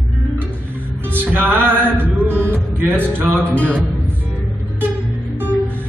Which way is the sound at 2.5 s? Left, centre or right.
Right.